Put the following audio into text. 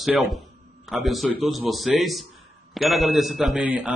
Céu abençoe todos vocês. Quero agradecer também a